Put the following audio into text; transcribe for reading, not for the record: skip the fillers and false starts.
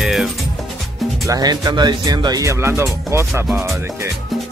La gente anda diciendo ahí, hablando cosas, va, de que